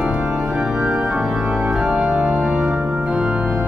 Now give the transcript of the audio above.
(no speech)